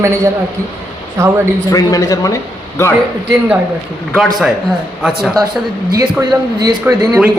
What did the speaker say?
Manager আর কি, Howrah division. Train manager মানে guard? Train guard আর কি। গার্ড সাহেব। হ্যাঁ। আচ্ছা। তো তার সাথে জিজ্ঞেস করেছিলাম, জিজ্ঞেস করে দেন। উনি।